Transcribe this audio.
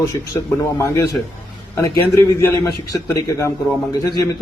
શિક્ષક બનવા માંગે છે અને કેન્દ્રીય વિદ્યાલયમાં શિક્ષક તરીકે કામ કરવા માંગે છે, જે મિત્રો.